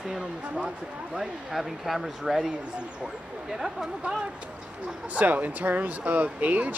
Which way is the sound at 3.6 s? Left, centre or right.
Centre.